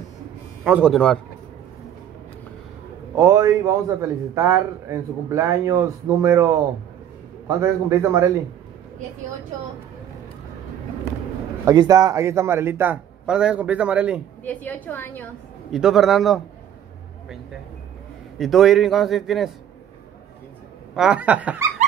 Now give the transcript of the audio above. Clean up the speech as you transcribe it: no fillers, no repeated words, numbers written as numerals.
Vamos a continuar. Hoy vamos a felicitar en su cumpleaños número... ¿Cuántos años cumpliste, Mareli? 18. Aquí está Marelita. ¿Cuántos años cumpliste, Mareli? 18 años. ¿Y tú, Fernando? 20. ¿Y tú, Irving, cuántos años tienes? 15.